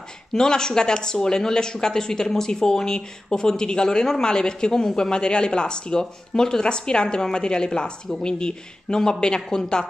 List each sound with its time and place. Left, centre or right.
0.3 s speech: centre